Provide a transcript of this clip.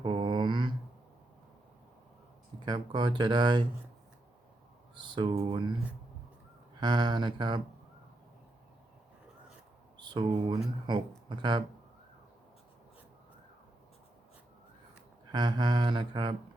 ผม นะครับก็จะได้ 0 5 นะครับ 0 6 นะครับ 5 5 นะครับ